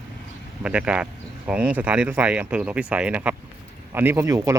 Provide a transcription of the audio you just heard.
บรรยากาศของสถานีรถไฟอำเภออุทุมพิสัยนะครับ อันนี้ผมอยู่คนละ